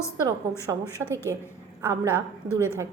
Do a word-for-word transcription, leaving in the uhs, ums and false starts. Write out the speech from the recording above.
সমস্ত রকম সমস্যা থেকে আমরা দূরে থাকি।